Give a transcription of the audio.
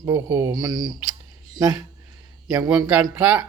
โอ้โหมัน นะ อย่างวงการพระ